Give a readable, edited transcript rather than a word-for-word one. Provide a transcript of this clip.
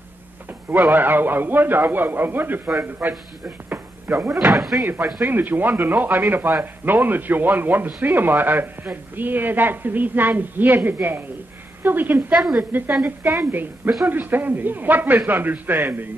Well, I would if I seen that you wanted to know. I mean, if I known that you wanted to see him, I... But, dear, that's the reason I'm here today. So we can settle this misunderstanding. Misunderstanding? Yes. What misunderstanding?